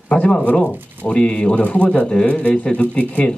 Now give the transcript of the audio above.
마지막으로 우리 오늘 후보자들 레이셀 눈빛 퀸.